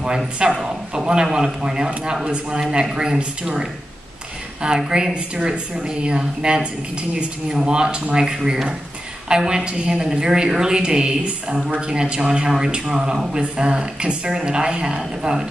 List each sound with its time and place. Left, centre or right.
0.6 s speech: centre